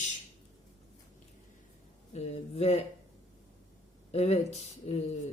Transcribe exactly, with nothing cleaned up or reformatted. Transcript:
E, ve evet e,